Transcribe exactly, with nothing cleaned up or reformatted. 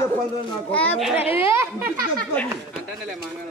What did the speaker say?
చెప్పాలి నాకు. అంటానులే మంగ.